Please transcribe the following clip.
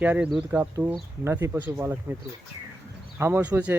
ક્યારેય દૂધ કાપતું નથી પશુપાલક મિત્રો. આમાં શું છે?